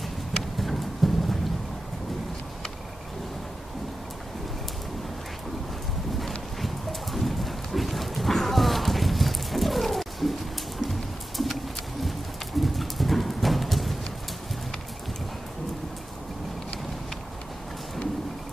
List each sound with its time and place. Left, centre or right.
0.6 s clip-clop: centre
6.1 s clip-clop: centre
10.8 s a sound: centre
12.6 s clip-clop: centre